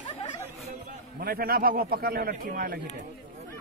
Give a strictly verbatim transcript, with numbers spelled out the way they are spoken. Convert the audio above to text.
मने फिर ना भागो, पकड़ ले लट्ठी मारे लगी।